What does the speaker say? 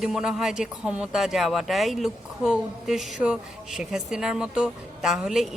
মনে হয় যে ক্ষমতা যাওয়াটাই লক্ষ্য উদ্দেশ্য শেখ হাসিনার মতো, তাহলে।